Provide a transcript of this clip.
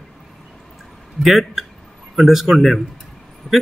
Get underscore name. Okay.